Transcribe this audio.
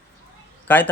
काय?